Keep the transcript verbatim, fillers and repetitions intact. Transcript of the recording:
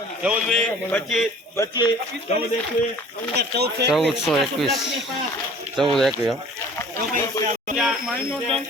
ચૌદ વીસ પચીસ પચીસ ચૌદ એકવીસ. ચૌદસો એકવીસ, ચૌદ એકવીસ.